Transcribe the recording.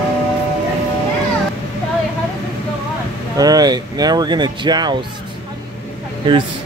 All right, now we're going to joust. Here's